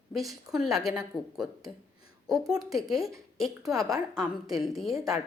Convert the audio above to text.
বেশিক্ষণ লাগে না কুক করতে। ওপর থেকে একটু আবার আম তেল দিয়ে তারপর।